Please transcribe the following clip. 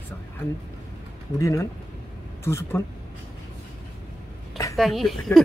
우리는 2스푼? 적당히.